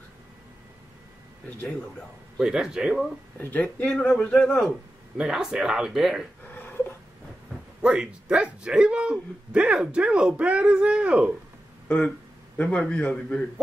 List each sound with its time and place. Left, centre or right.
2.3 s speech: centre
3.3 s speech: left
3.9 s a man's voice: centre
5.1 s speech: centre
7.8 s speech: centre
12.6 s a man's voice: centre